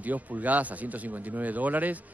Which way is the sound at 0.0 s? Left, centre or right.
Right.